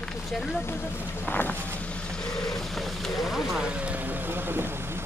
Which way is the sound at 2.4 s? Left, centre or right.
Centre.